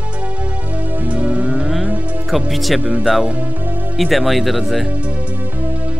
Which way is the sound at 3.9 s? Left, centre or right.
Centre.